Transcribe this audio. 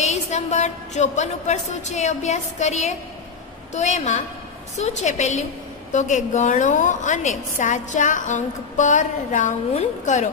Page number 54 ઉપર શું છે એ અભ્યાસ કરીએ. તો એમાં શું છે પેલું? તો કે ગણો અને સાચા અંક પર રાઉન્ડ કરો.